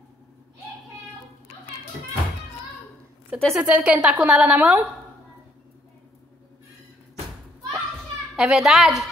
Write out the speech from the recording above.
Você tem certeza que ele não tá com nada na mão? É verdade?